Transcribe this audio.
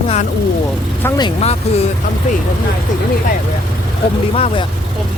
งานอู่ช่างเหน่งมากคือทำสีนะพี่สีไม่มีแตกเลยอะคมดีมากเลยอะ ผม